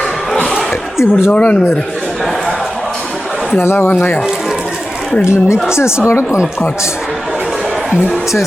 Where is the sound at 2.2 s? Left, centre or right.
Centre.